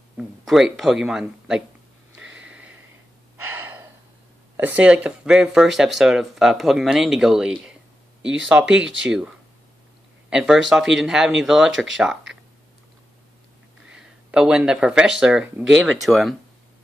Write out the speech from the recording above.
Great Pokemon, like, let's say like the very first episode of Pokemon Indigo League, you saw Pikachu, and first off, he didn't have any of the electric shock. But when the professor gave it to him,